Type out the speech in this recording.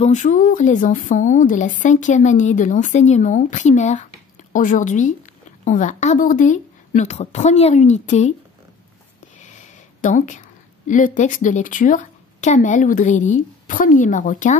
Bonjour les enfants de la cinquième année de l'enseignement primaire. Aujourd'hui, on va aborder notre première unité, donc le texte de lecture Kamel Oudghiri, premier Marocain.